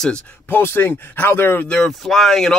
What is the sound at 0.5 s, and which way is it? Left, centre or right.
Speech, left.